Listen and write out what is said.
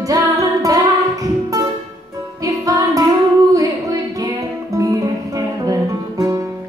Diamond back if I knew it would get me to heaven.